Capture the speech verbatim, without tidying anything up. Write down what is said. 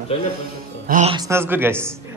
Ah, smells good, guys.